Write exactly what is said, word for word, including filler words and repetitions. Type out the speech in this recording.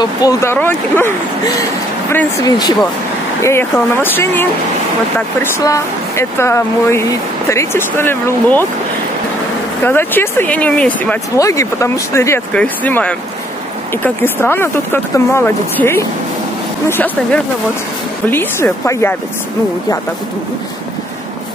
Полдороги, ну, в принципе, ничего. Я ехала на машине, вот так пришла. Это мой третий, что ли, влог. Сказать честно, я не умею снимать влоги, потому что редко их снимаю. И, как ни странно, тут как-то мало детей. Ну, сейчас, наверное, вот ближе появится. Ну, я так думаю.